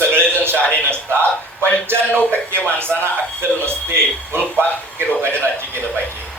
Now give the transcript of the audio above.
सगळेजण शहाणे नसतात. 95% माणसांना अक्कल नसते, म्हणून 5% लोकांनी राज्य केलं पाहिजे.